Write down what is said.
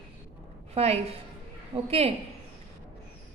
5. Okay.